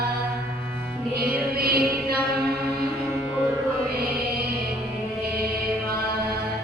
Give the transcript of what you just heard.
ನಿರ್ವಿಘ್ನಂ ಕುರು ಮೇ ದೇವ.